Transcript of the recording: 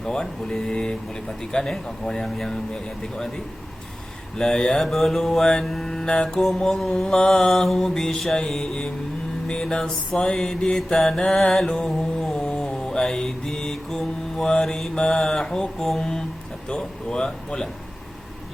Kawan boleh perhatikan kawan-kawan yang tengok nanti. La yabluwannakumullahu bisyai'im minas saidi tanaluhu aydikum wa rimahukum. Satu, dua, mula.